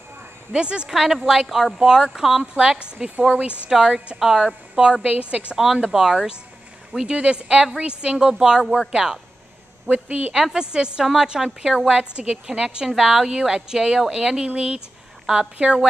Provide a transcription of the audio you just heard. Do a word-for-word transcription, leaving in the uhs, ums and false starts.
This is kind of like our barre complex before we start our barre basics on the bars. We do this every single barre workout. With the emphasis so much on pirouettes to get connection value at J O and Elite, uh, pirouettes.